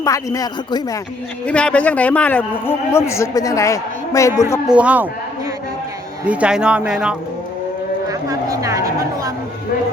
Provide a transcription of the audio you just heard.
บาทอีแม่ก่อนคุยแม่อีแม่เป็นจังไดมาแล้วความรู้สึกเป็นจังไดไม่เห็นบุญกับปู่เฮา จ้าดีใจ ดีใจเนาะแม่เนาะ หวังว่าปีหน้านี่มารวม